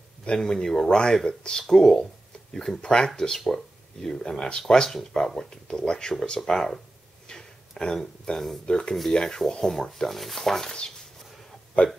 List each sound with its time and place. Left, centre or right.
0.5 s speech: centre
11.8 s speech: left